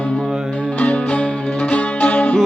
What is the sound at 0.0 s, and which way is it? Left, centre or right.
Music, left.